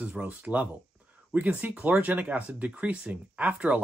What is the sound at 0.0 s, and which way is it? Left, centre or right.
Speech, right.